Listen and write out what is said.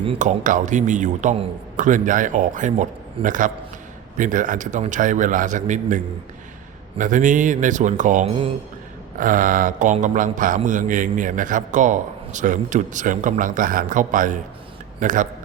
ของเก่าที่มีอยู่ต้องเคลื่อนย้ายออกให้หมดนะครับ เพียงแต่อาจจะต้องใช้เวลาสักนิดหนึ่ง นะทีนี้ในส่วนของ กองกำลังผาเมืองเองเนี่ยนะครับ ก็เสริมจุดเสริมกำลังทหารเข้าไป นะครับ